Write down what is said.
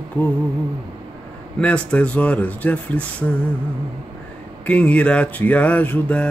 Nestas horas de aflição, quem irá te ajudar?